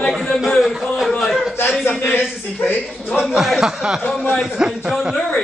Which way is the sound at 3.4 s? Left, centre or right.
Centre.